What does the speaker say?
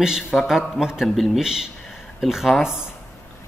Mesh فقط، مهتم بال mesh الخاص.